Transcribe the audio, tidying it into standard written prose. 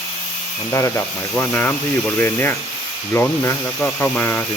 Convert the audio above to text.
มันได้ระดับหมายความว่าน้ำที่อยู่บริเวณเนี้ยล้นนะแล้วก็เข้ามาถึง